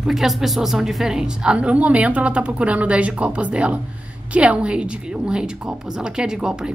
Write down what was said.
Porque as pessoas são diferentes. No momento, ela tá procurando o 10 de copas dela, que é um rei de copas. Ela quer de igual para